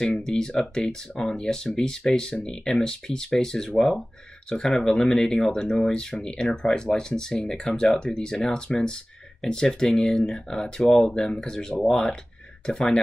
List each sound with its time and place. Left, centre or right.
0.0 s speech: centre